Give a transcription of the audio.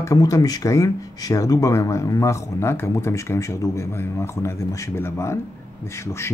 כמות המשקעים שירדו ביממה האחרונה, כמות המשקעים שירדו ביממה האחרונה זה מה שבלבן, זה 30.